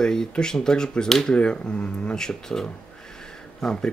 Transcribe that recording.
И точно так же производители, значит,